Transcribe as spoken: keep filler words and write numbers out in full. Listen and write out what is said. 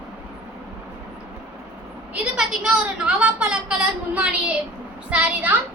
இது பார்த்தீங்கன்னா ஒரு நாவாப்பழ கலர் முந்தானி saree தான்.